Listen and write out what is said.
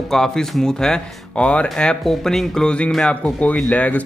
काफ़ी स्मूथ है और app opening closing में आपको कोई लैग।